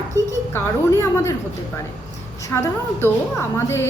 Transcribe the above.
কী কী কারণে আমাদের হতে পারে? সাধারণত আমাদের